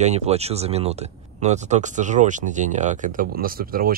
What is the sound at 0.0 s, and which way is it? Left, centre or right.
Speech, right.